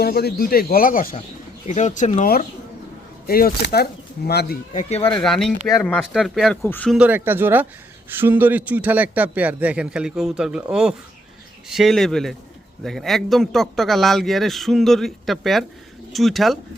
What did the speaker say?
অনুপাতি দুইটাই গলা কষা। এটা হচ্ছে নর, এই হচ্ছে তার মাদি। একেবারে running pair, master pair, খুব সুন্দর একটা জোড়া, সুন্দরী চুইঠাল একটা পেয়ার। দেখেন খালি কবুতরগুলো, ওহ সেই লেভেলে। দেখেন একদম টকটকা লাল গিয়ারের সুন্দর একটা পেয়ার চুইঠাল।